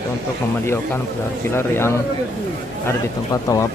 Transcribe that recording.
Untuk memvideokan pilar-pilar yang ada di tempat tawaf.